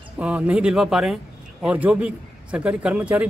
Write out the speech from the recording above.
नहीं दिलवा पा रहे हैं और जो भी सरकारी कर्मचारी।